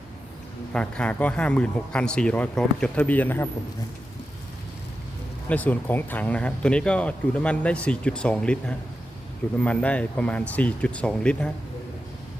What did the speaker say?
ราคาก็ 56,400 พร้อมจดทะเบียนนะครับผมนะ ในส่วนของถังนะฮะตัวนี้ก็จุน้ำมันได้ 4.2 ลิตรนะฮะ จุน้ำมันได้ประมาณ 4.2 ลิตรฮะ